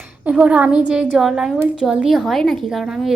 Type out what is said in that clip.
এরপর আমি যে জল, আমি বলি জল দিয়ে হয় নাকি, কারণ আমি।